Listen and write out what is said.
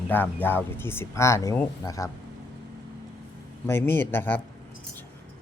ด้ามยาวอยู่ที่ 15 นิ้วนะครับ ใบมีดนะครับ